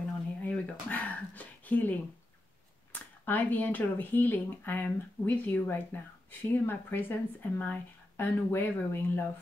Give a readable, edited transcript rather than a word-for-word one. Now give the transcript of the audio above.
On here? Here we go. Healing. I, the angel of healing, I am with you right now. Feel my presence and my unwavering love.